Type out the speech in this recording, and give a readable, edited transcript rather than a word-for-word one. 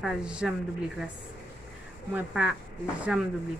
Pa janm double gras. Mwen pa janm double.